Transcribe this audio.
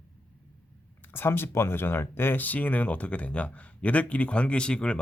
30번 회전할 때 C는 어떻게 되냐? 얘들끼리 관계식을